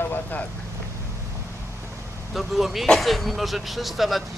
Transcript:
Tak. To było miejsce, mimo że 300 lat.